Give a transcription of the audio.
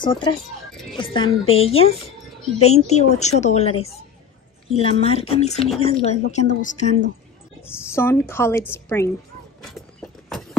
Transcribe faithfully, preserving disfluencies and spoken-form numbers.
Otras están bellas, veintiocho dólares. Y la marca, mis amigas, es lo que ando buscando. Son College Spring.